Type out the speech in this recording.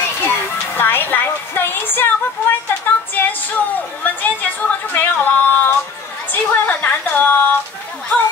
来来，等一下，会不会等到结束？我们今天结束后就没有喽，机会很难得哦。后。